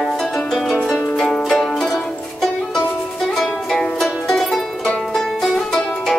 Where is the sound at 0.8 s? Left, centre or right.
Left.